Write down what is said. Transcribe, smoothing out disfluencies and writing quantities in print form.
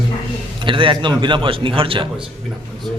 এটাতে একদম বিনা পয়সা, নিখরচা। বিনা পয়সা, বিনা পয়সা।